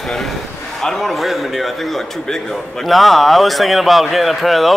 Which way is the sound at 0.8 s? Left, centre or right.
Centre.